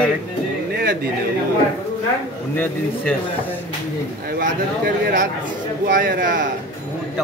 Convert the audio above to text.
उन्ने का दिन है वो। उन्ने दिन शेष। इबादत करके रात को आया रहा।